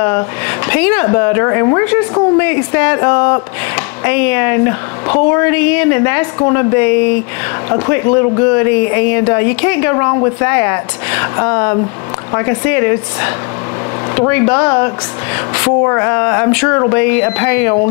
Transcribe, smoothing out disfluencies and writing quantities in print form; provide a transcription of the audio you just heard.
peanut butter, and we're just gonna mix that up and pour it in, and that's gonna be a quick little goodie, and you can't go wrong with that. Like I said, it's $3 for, I'm sure it'll be a pound.